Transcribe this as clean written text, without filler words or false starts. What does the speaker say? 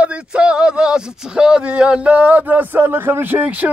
Di ttaḍas ttxad yalla d asalxem cik.